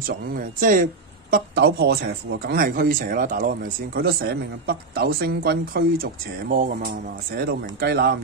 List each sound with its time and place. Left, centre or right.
0.6 s speech: right